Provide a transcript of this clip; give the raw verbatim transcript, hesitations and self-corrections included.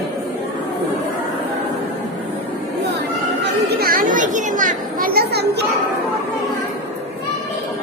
நானும் வைக்கிறேம்மா. நல்லா சமைக்கிறேன்.